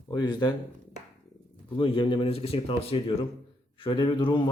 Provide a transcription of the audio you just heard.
O yüzden bunu yemlemenizi kesinlikle tavsiye ediyorum. Şöyle bir durum var.